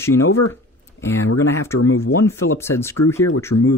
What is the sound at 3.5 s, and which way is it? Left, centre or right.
Speech, left.